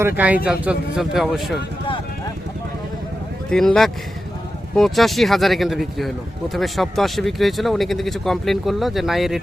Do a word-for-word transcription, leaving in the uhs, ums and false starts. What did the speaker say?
কাহি চাল চলতে চলতে অবশ্য তিন লাখ পঁচাশি হাজারে কিন্তু বিক্রি হলো। প্রথমে সপ্তাশি বিক্রি হয়েছিল, উনি কিন্তু কিছু কমপ্লেন করলো যে না, এই।